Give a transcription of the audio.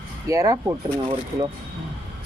எறா போட்டுருங்க 1 கிலோ.